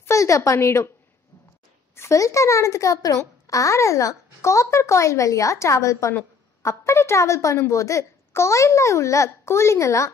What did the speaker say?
Filter பண்ணிடும். Filter ஆனதுக்கு அப்புறம் ஏரெல்லாம் காப்பர் காயில் வழியாக ட்ராவல் பண்ணும். அப்படி ட்ராவல் பண்ணும்போது காயிலில் உள்ள கூலிங் எல்லாம்